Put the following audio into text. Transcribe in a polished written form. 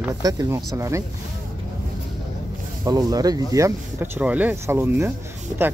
Albatta telefon qilsalaring. Balonlari, video ham juda chiroyli, salonni o'ta.